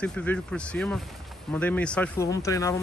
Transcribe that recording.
Sempre vejo por cima. Mandei mensagem, falou, vamos treinar, vamos.